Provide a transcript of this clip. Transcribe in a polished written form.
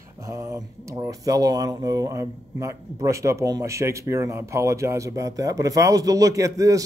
Or Othello, I don't know. I'm not brushed up on my Shakespeare, and I apologize about that. But if I was to look at this